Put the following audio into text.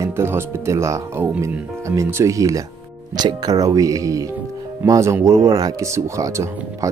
Mental hospital a aumin amin chu hi la Jack Caraway hi ma jong World War ha ki su kha chu.